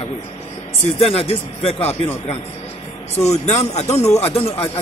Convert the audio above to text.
Since then, this vehicle has been on ground. So now I don't know.